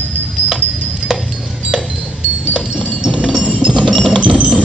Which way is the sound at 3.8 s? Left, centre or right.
Left.